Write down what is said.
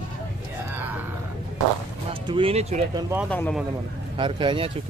Ya. Mas Dwi ini juragan potong teman-teman. Harganya juga.